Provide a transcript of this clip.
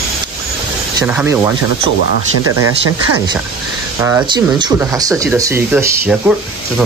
现在还没有完全的做完啊，先带大家先看一下。进门处呢，它设计的是一个鞋柜，这种。